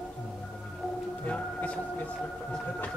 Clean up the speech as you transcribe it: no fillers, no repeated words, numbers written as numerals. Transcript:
Ja, hvis komplett.